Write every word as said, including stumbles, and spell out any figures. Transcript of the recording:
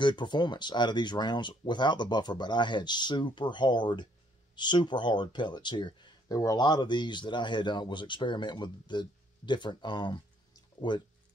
Good performance out of these rounds without the buffer, but I had super hard, super hard pellets here. There were a lot of these that I had uh, was experimenting with the different, um, with.